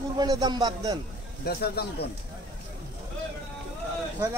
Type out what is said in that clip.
কুরবানির দাম বাদ দেন, বেচার দাম কোন?